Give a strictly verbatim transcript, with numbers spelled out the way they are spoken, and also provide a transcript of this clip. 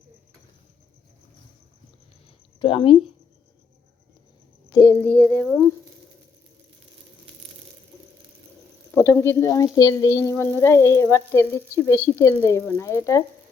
একটু আমি তেল দিয়ে দেব। প্রথম কিন্তু আমি তেল দিইনি বন্ধুরা, এই এবার তেল দিচ্ছি, বেশি তেল দেব না, এটা।